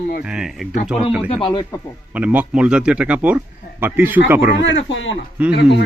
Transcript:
হ্যাঁ, একদম চমৎকার দেখেন। ভালো একটা ফর্ম, মানে মখমল জাতীয় একটা কাপড় বা টিস্যু কাপড়ের মতো। এটা ফর্মও না, এরকম।